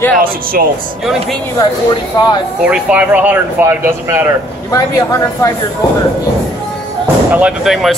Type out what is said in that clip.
Yeah, Austin Schultz. You only beat me by 45. 45 or 105, doesn't matter. You might be 105 years older. I'd like to thank my